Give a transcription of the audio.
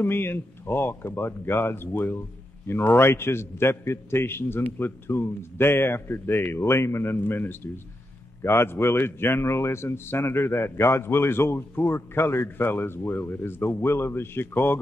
Me and talk about God's will in righteous deputations and platoons, day after day, laymen and ministers. God's will is general this and senator that. God's will is old poor colored fellas' will. It is the will of the Chicago.